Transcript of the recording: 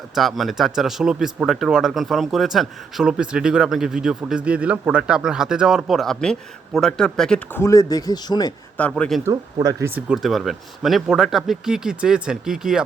মানে 4 4 16 পিস প্রোডাক্টের order confirm করেছেন, 16 পিস রেডি করে আপনাকে ভিডিও ফুটেজ দিয়ে দিলাম। প্রোডাক্টটা আপনার হাতে যাওয়ার পর আপনি প্রোডাক্টের প্যাকেট খুলে দেখে শুনে তারপরে কিন্তু প্রোডাক্ট রিসিভ করতে পারবেন। মানে প্রোডাক্ট আপনি কী কী চেয়েছেন, কী কী।